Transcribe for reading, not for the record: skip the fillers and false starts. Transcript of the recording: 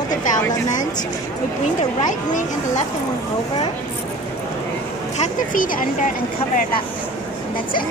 Development. We bring the right wing and the left wing over, tuck the feet under and cover it up. And that's it.